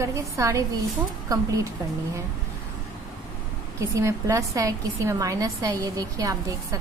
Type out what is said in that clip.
करके सारे व्हील को कंप्लीट करनी है। किसी में प्लस है, किसी में माइनस है, ये देखिए आप देख सकते।